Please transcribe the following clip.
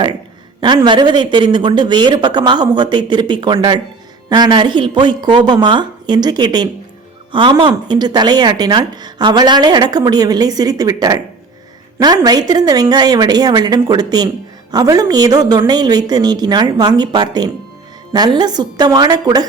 நான் வருவதை தெரிந்து கொண்டு வேறு பக்கமாக முகத்தை திருப்பிக் கொண்டாள். நான் அருகில் போய் கோபமா என்று கேட்டேன். ஆமாம் என்று தலையாட்டினாள். அவளாலே அடக்க முடியவில்லை, சிரித்து விட்டாள். நான் வைத்திருந்த வெங்காய வடையை அவளிடம் கொடுத்தேன். அவளும் ஏதோ தொன்னையில் வைத்து நீட்டினாள். வாங்கி பார்த்தேன். நல்ல சுத்தமான குடகு.